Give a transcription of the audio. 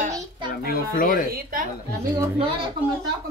Al amigo Flores. Al amigo Flores, ¿cómo está?